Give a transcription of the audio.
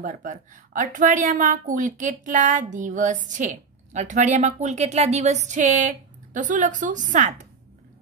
પર અઠવાડિયામાં કુલ કેટલા દિવસ છે? અઠવાડિયામાં કુલ કેટલા દિવસ છે? તો શું લખશું? 7.